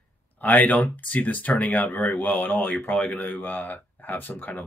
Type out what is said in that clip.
I don't see this turning out very well at all. You're probably going to have some kind of